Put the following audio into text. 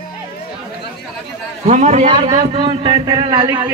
हमार यार दोस्त मन तय तेरा लालिक।